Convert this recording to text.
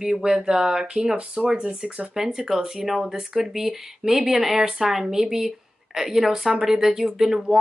With the King of Swords and Six of Pentacles, you know, this could be maybe an air sign, maybe, you know, somebody that you've been